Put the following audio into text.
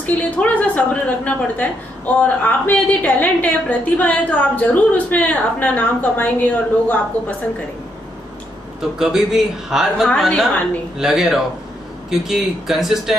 उसके लिए थोड़ा सा सब्र रखना पड़ता है। और आप में यदि टैलेंट है, प्रतिभा है, तो आप जरूर उसमें अपना नाम कमाएंगे और लोग आपको पसंद करेंगे। तो कभी भी हार मत मानना, लगे रहो, क्योंकि कंसिस्टेंट।